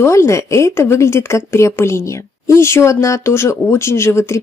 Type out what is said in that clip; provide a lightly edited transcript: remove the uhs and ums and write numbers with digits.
Визуально это выглядит как переопыление. И еще одна тоже очень животрепещущая.